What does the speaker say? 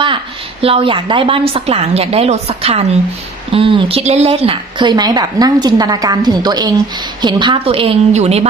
เราอยากได้บ้านสักหลังอยากได้รถสักคัน คิดเล่นๆน่ะ เคยไหมแบบนั่งจินตนาการถึงตัวเอง เห็นภาพตัวเองอยู่ในบ้าน